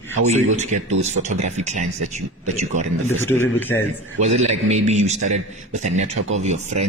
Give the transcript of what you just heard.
How were you able to get those photography clients that you got in the first photography clients? Was it like maybe you started with a network of your friends?